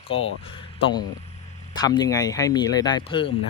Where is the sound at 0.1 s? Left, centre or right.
Centre.